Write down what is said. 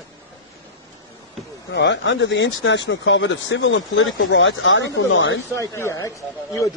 All right, under the International Covenant of Civil and Political Rights, Article 9. Safety Act, you are.